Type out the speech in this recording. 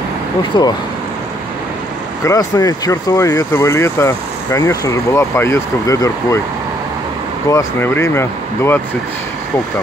Ну что, красной чертой этого лета, конечно же, была поездка в Дедеркой. Классное время, 20, сколько там?